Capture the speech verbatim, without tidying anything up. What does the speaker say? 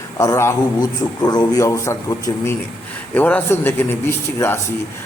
আর রাহু, বুধ, শুক্র, রবি অবস্থান করছে মিনে। এবার আসুন দেখে নিই বৃশ্চিক রাশি।